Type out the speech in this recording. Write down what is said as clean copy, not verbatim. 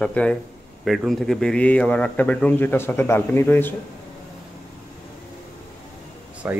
সাথে বেডরুম থেকে বেরিয়েই আবার একটা বেডরুম, যেটার সাথে ব্যালকনি রয়েছে। সাইজ।